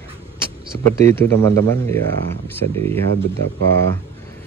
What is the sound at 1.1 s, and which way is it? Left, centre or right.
Speech, centre.